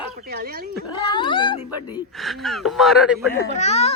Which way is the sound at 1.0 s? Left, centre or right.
Centre.